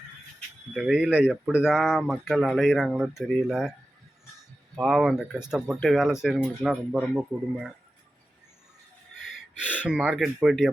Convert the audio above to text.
இந்த வெயிலை எப்படி தான் மக்கள் அலைகிறாங்களோ தெரியல. பாவம், அந்த கஷ்டப்பட்டு வேலை செய்கிறவங்களுக்குலாம் ரொம்ப ரொம்ப கொடுமை. மார்க்கெட் போயிட்டு.